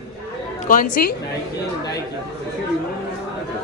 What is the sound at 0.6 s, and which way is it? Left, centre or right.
Speech, left.